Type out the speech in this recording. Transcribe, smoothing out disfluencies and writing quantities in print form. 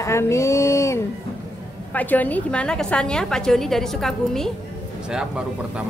Amin. Pak Joni, gimana kesannya Pak Joni dari Sukabumi? Saya baru pertama.